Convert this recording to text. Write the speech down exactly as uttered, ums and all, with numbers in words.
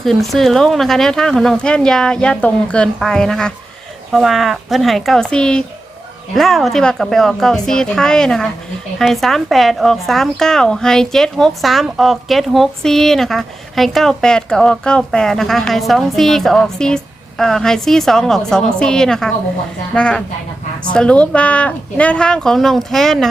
ขึ้นซื้อลงนะคะ แนวทางของน้องแท่นอยาอยาตรงเกินไปนะคะ เพราะว่าเพิ่นให้เก้าซี่ เล่าวที่ว่าก็ไปออกเก้าซี่ไทยนะคะให้สามแปดออกสามเก้าให้เจ็ดหกสามออกเจ็ดหกสี่นะคะให้เก้าแปดก็ออกเก้าแปดนะคะให้สองสี่ก็ออกสี่เอ่อให้สี่สองออกสองสี่นะคะ นะคะ สรุปว่าแนวทางของน้องแท่นนะคะ